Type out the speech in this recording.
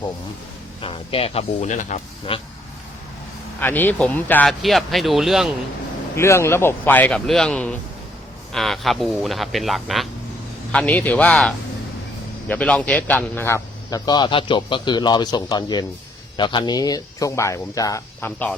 ผม แก้คาบูนั่นแหละครับนะ อันนี้ผมจะเทียบให้ดูเรื่องระบบไฟกับเรื่อง คาบูนะครับ เป็นหลักนะ คันนี้ถือว่า เดี๋ยวไปลอง test กันนะครับ แล้วก็ถ้าจบก็คือรอไปส่งตอนเย็น เดี๋ยวคันนี้ช่วงบ่ายผมจะทำต่อ